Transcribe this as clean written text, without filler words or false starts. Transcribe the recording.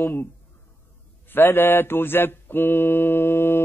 فلا تزكوا.